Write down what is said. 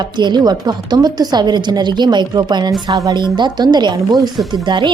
ವ್ಯಾಪ್ತಿಯಲ್ಲಿ ಒಟ್ಟು 19,000 ಜನರಿಗೆ ಮೈಕ್ರೋ ಫೈನಾನ್ಸ್ ಹಾವಳಿಯಿಂದ ತೊಂದರೆ ಅನುಭವಿಸುತ್ತಿದ್ದಾರೆ.